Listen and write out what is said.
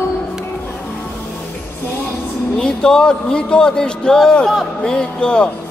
Nyitod, nyitod és dől! Még dől!